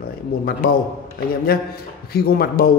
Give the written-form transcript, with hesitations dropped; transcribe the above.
Đấy, một mặt bầu anh em nhé. Khi có mặt bầu.